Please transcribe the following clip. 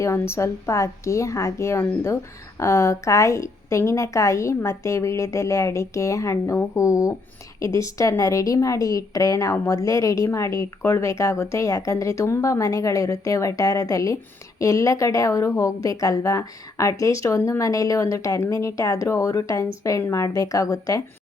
ಒಂದು ಸ್ವಲ್ಪ ಅಕ್ಕಿ, ಹಾಗೆ ಒಂದು ಕಾಯಿ, ತೆಂಗಿನಕಾಯಿ ಮತ್ತು ವೀಳ್ಯದೆಲೆ, ಅಡಿಕೆ, ಹಣ್ಣು, ಹೂವು ಇದಿಷ್ಟನ್ನು ರೆಡಿ ಮಾಡಿ ಇಟ್ಟರೆ, ನಾವು ಮೊದಲೇ ರೆಡಿ ಮಾಡಿ ಇಟ್ಕೊಳ್ಬೇಕಾಗುತ್ತೆ. ಯಾಕಂದರೆ ತುಂಬ ಮನೆಗಳಿರುತ್ತೆ ವಠಾರದಲ್ಲಿ, ಎಲ್ಲ ಕಡೆ ಅವರು ಹೋಗಬೇಕಲ್ವ. ಅಟ್ಲೀಸ್ಟ್ ಒಂದು ಮನೆಯಲ್ಲಿ ಒಂದು 10 ಮಿನಿಟ್ ಆದರೂ ಅವರು ಟೈಮ್ ಸ್ಪೆಂಡ್ ಮಾಡಬೇಕಾಗುತ್ತೆ.